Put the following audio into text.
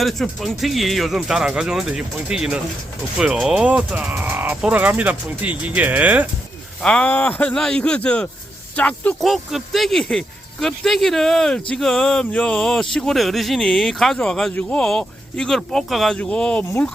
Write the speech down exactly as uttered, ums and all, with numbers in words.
좀 뻥튀기 요즘 잘 안 가져오는데 지금 뻥튀기는 없고요. 자, 돌아갑니다. 뻥튀기 기계. 아, 나 이거 저 짝두콩 껍데기 껍데기를 지금 요 시골의 어르신이 가져와 가지고 이걸 볶아 가지고 물.